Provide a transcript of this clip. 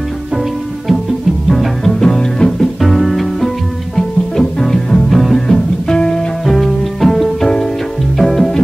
(no speech)